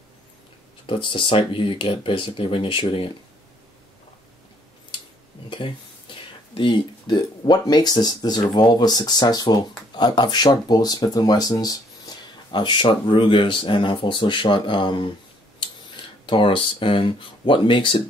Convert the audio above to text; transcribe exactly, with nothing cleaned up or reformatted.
So that's the side view you get basically when you're shooting it. Okay. The, the what makes this, this revolver successful, I, I've shot both Smith and Wessons, I've shot Rugers, and I've also shot um, Taurus. And what makes it